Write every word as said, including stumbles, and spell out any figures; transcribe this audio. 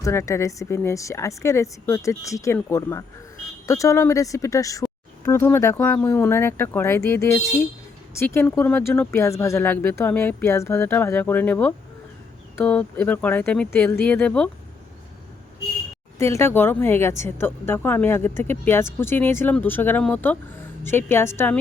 নতুন একটা রেসিপি নিয়ে এসেছি। আজকের রেসিপি হচ্ছে চিকেন কোরমা। তো চলো আমি রেসিপিটা প্রথমে দেখো আমি উনানে একটা কড়াই দিয়ে দিয়েছি। চিকেন কোরমার জন্য পেঁয়াজ ভাজা লাগবে, তো আমি পেঁয়াজ ভাজাটা ভাজা করে নেব। তো এবার কড়াইতে আমি তেল দিয়ে দেব। তেলটা গরম হয়ে গেছে। তো দেখো আমি আগে থেকে পেঁয়াজ কুচিয়ে নিয়েছিলাম দুশো গ্রাম মতো, সেই পেঁয়াজটা আমি।